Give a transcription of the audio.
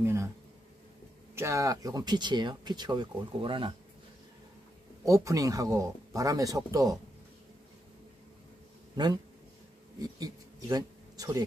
쫙, 요건 피치예요. 피치가 왜 꼬불꼬불하나. 오프닝하고 바람의 속도는 이건 소리의.